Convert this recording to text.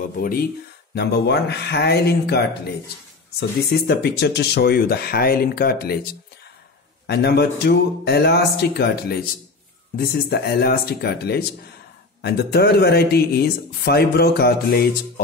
Body. Number one, hyaline cartilage. So this is the picture to show you the hyaline cartilage. And number two, elastic cartilage. This is the elastic cartilage. And the third variety is fibrocartilage.